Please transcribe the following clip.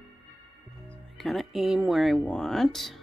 I kind of aim where I want.